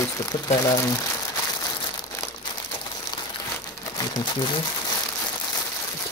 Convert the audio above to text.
Is to put that on the computer.